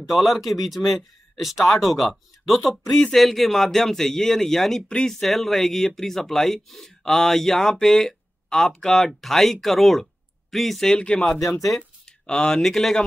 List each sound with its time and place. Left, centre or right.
0.1 s speech: centre
4.8 s speech: centre
5.2 s speech: centre